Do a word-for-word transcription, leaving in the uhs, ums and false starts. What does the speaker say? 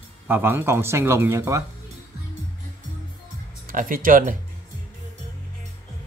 Và vẫn còn xanh lùng nha các bác. Ở phía trên này.